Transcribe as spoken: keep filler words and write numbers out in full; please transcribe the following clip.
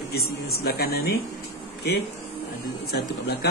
Pergi sebelah kanan ni. Okey, ada satu kat belakang.